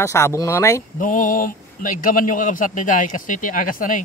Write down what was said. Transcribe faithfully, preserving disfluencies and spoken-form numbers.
Sabong na nga may. No, maigaman nyo kakabsat na dahil kasi ti agas na na.